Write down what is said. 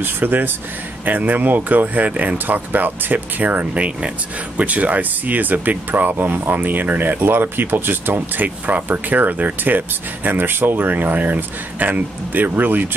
For this, and then we'll go ahead and talk about tip care and maintenance, which I see is a big problem on the internet. A lot of people just don't take proper care of their tips and their soldering irons, and it really